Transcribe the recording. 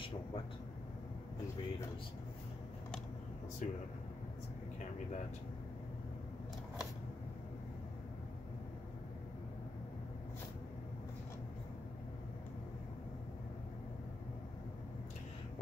What? Invaders. Let's see what I can't read that.